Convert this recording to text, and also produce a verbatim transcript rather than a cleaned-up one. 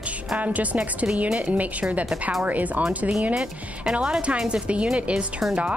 Um, just next to the unit and make sure that the power is onto the unit. And a lot of times if the unit is turned off,